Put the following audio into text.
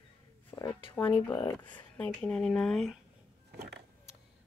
For 20 bucks, $19.99.